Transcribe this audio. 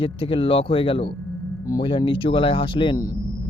থেকে লক হয়ে গেল। মহিলা নিচু গলায় হাসলেন।